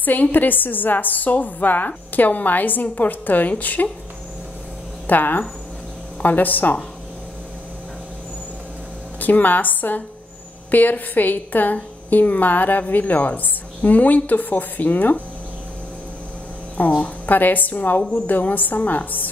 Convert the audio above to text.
Sem precisar sovar, que é o mais importante, tá? Olha só. Que massa perfeita e maravilhosa. Muito fofinho. Ó, parece um algodão essa massa.